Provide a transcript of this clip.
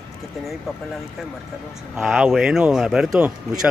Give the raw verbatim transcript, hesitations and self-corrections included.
Que tenía mi papá en la finca de Marcaron. Ah, bueno, Alberto, muchas